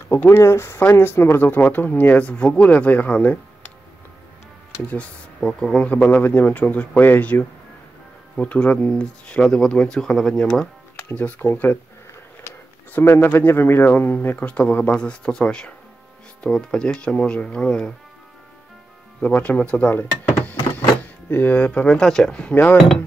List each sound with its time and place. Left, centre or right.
0.4 s speech: left
4.8 s speech: centre
5.4 s speech: centre
6.0 s speech: left
11.1 s speech: left
12.9 s speech: left; by 17.9 s centre
19.2 s speech: centre